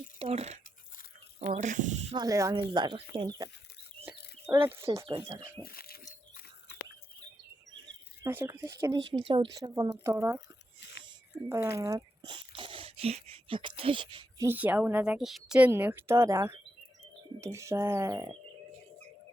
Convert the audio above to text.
Tor. Ale on jest zarośnięte. Ale wszystko jest zarośnięte. A czy ktoś kiedyś widział drzewo na torach? Bo ja nie. Jak ktoś widział na takich czynnych torach drzewo.